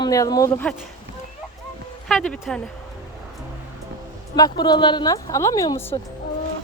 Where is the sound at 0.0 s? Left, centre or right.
Centre.